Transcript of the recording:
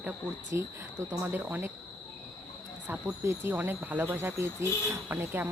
পড়ছি। তো তোমাদের অনেক সাপোর্ট পেয়েছি, অনেক ভালোবাসা পেয়েছি, অনেকে।